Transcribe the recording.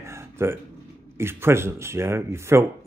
That his presence, you know, you felt.